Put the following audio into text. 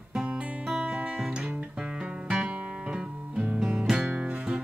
(no speech)